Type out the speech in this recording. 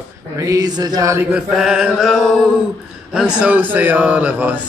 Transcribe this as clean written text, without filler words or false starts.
He's a jolly good fellow, and so say all of us.